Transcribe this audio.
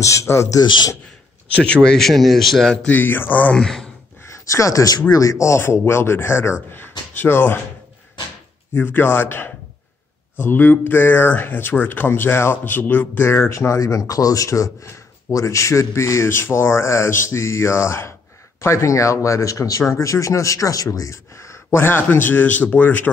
Of this situation is that it's got this really awful welded header. So you've got a loop there. That's where it comes out. There's a loop there. It's not even close to what it should be as far as the piping outlet is concerned, because there's no stress relief. What happens is the boiler starts